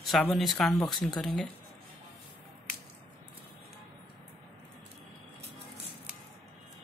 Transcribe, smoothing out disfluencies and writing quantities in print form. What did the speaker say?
साबुन इसका अनबॉक्सिंग करेंगे।